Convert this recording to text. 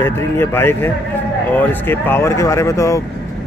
बेहतरीन ये बाइक है और इसके पावर के बारे में तो।